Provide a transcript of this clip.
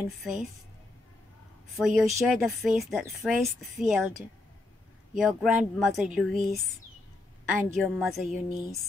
Faith, for you share the faith that first filled your grandmother Louise and your mother Eunice.